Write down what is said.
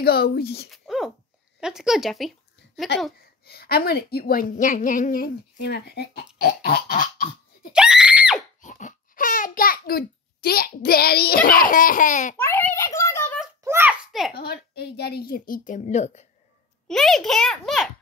Go. Oh, that's good, Jeffy. I'm gonna eat one. I got your dick, Daddy. Why are you eating Lego? That's plastic. Hey, Daddy, you can eat them. Look. No, you can't. Look.